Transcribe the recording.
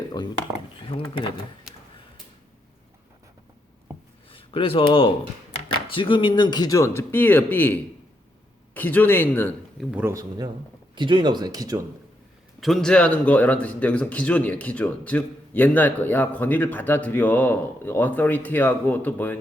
이거 형광펜 해야 돼. 그래서 지금 있는 기존, 즉 B예요, B. 기존에 있는, 이거 뭐라고 썼느냐? 기존이라고 써요. 기존. 존재하는 거라는 뜻인데 여기서 기존이에요. 기존. 즉 옛날 거. 야, 권위를 받아들여. authority하고 또 뭐였냐?